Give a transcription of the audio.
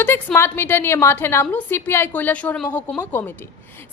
Smart meter নিয়ে মাঠে নামল সিপিআই কৈলাসহর মহকুমা কমিটি।